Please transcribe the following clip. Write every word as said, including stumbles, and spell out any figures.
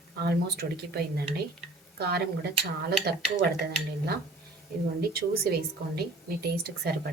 Almost ఉడికిపోయిందండి. కారం కూడా చాలా తక్కువ పడుతుందండి ఇలా. ఇదిగోండి, చూసి వేసుకోండి మీ టేస్ట్కి సరిపడా.